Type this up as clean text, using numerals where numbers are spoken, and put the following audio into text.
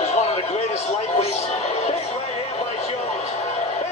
One of the greatest lightweights. Big right hand by Jones.